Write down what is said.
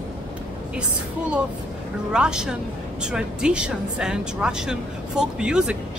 Is full of Russian traditions and Russian folk music.